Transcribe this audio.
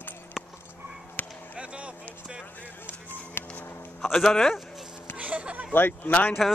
That's all, folks. Is that it? Like 9, 10.